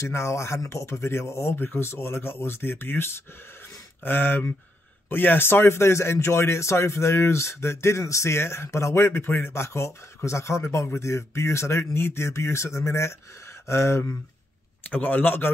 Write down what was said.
Now I hadn't put up a video at all because all I got was the abuse. But yeah, sorry for those that enjoyed it. Sorry for those that didn't see it. But I won't be putting it back up because I can't be bothered with the abuse. I don't need the abuse at the minute. I've got a lot going.